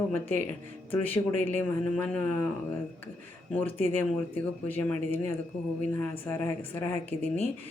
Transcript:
ಮತ್ತು ತುಳಸಿ ಗುಡಿಯಲ್ಲಿ ಹನುಮಾನ ಮೂರ್ತಿ ಇದೆ, ಮೂರ್ತಿಗೂ ಪೂಜೆ ಮಾಡಿದ್ದೀನಿ. ಅದಕ್ಕೂ ಹೂವಿನ ಸರ ಹಾಕಿದ್ದೀನಿ.